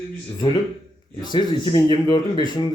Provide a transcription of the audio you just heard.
Zulüm. Siz 2024'ün 5.